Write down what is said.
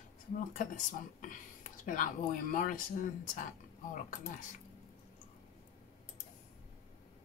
So look at this one. It's a bit like William Morris, isn't it? Oh, look at this.